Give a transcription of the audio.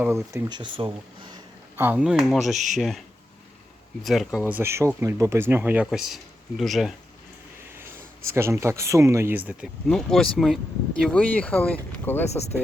Тимчасово. А, ну і може ще дзеркало защолкнуть, бо без нього якось дуже, скажімо так, сумно їздити. Ну, ось ми і виїхали, колеса стоять.